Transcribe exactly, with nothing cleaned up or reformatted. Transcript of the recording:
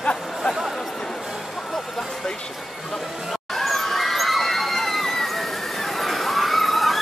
Not with that station.